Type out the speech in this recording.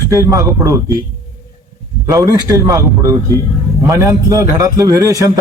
Stage मागं पुढे होती, फ्लॉवरिंग स्टेज मागं पुढे होती, मण्यांतलं घडातलं व्हेरिएशन.